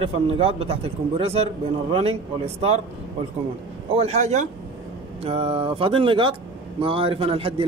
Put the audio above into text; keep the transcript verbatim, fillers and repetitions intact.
النقاط بتاعت ال compressor بين ال running وال start وال common. أول حاجة آه فاضل نقاط ما عارف أنا لحد.